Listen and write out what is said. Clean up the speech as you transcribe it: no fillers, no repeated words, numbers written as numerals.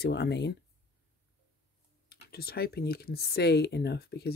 See what I mean? Just hoping you can see enough, because